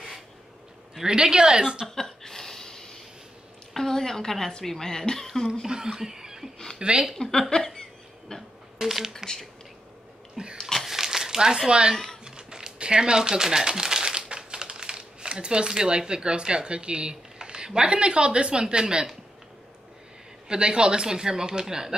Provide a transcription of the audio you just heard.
You're ridiculous. I feel like that one kind of has to be in my head. You think? No. These are constricting. Last one, caramel coconut. It's supposed to be like the Girl Scout cookie. Why can they call this one Thin Mint? But they call this one caramel coconut.